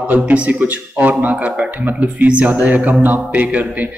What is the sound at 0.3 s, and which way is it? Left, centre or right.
Speech, right.